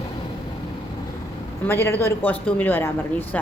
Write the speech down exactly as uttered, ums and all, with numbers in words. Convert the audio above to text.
അമ്മച്ചിയുടെ അടുത്ത് ഒരു കോസ്റ്റ്യൂമിൽ വരാൻ പറഞ്ഞു. ഈ.